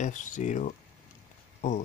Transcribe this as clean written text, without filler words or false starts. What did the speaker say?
F0 O.